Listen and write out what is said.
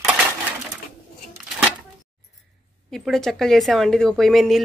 ఇప్పుడే చెక్కలు చేసామండి. ఇది పొయ్యి మీద నీళ్ళు.